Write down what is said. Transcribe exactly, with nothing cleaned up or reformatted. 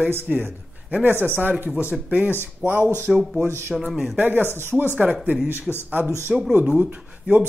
Pé esquerdo. É necessário que você pense qual o seu posicionamento. Pegue as suas características, a do seu produto e observe.